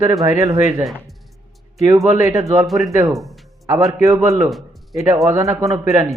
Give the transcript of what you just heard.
Viral হয়ে যায়। কেউ বলল এটা জলপরীর দেহ, আবার কেউ বলল এটা অজানা কোনো প্রাণী।